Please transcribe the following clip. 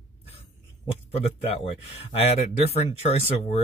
Let's put it that way. I had a different choice of words.